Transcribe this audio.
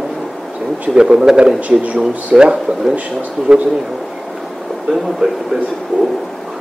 Se a gente tiver pelo menos a garantia de um certo, a grande chance dos outros irem juntos. Problema aqui para esse povo.